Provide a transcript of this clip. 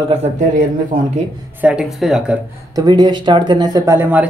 कर सकते हैं Realme phone की सेटिंग्स पे जाकर। तो वीडियो स्टार्ट करने से पहले हमारे